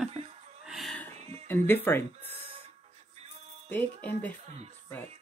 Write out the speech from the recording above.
And different. Big and different, but.